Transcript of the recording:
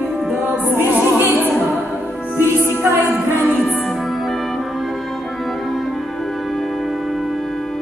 Свежий ветер пересекает границы.